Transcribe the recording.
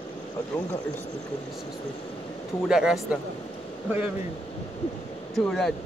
I don't got respect or disrespect. To that Rasta. What you mean? To that.